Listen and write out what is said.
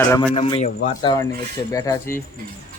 રમણીય વાતાવરણની વચ્ચે બેઠા છીએ.